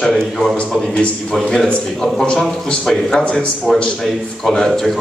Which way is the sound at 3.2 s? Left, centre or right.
Left.